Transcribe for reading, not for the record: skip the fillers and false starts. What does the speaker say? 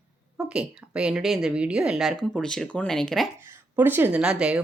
Okay, அப்போ என்னுடைய இந்த வீடியோ எல்லாருக்கும் பிடிச்சிருக்கும்னு நினைக்கிறேன். பிடிச்சிருந்துன்னா தயவு